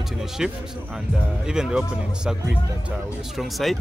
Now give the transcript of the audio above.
In a shift, and even the opponents agreed that we're a strong side.